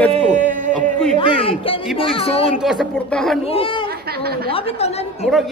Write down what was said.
Ko. Ako'y din. Imong igsuon to sa portahan oh. Oh, labi to na. Murag.